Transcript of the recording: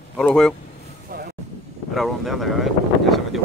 No los veo. Mira dónde anda, caballero. Ya se metió.